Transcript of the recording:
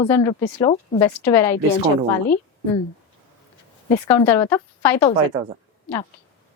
1000 rupees లో best variety అని Discount. చెప్పాలి. డిస్కౌంట్ తర్వాత 5000. 5000. ఓకే.